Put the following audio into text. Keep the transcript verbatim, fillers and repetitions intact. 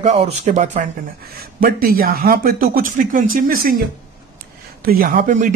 और उसके बाद फाइंड करना है। बट यहाँ पे तो कुछ फ्रीक्वेंसी मिसिंग है, तो यहाँ पे।